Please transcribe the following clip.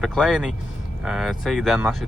Приклеєний. Це йде наш.